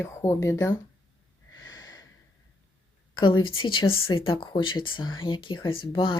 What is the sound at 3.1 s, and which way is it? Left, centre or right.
Speech, centre.